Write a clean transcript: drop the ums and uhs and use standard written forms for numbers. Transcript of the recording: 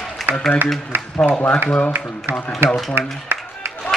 Thank you. This is Paul Blackwell from Concord, California.